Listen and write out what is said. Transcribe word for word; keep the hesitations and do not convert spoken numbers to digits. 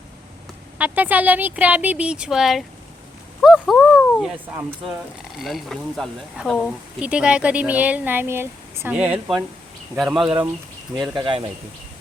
आता चाललो आम्ही क्रॅबी बीचवर. हो हो. येस, आमचं लंच घेऊन चाललोय आता. हो. बघू तिथे काय कधी मिळेल, नाही मिळेल सांगू. मिळेल, पण गरमागरम मिळेल का काय माहिती.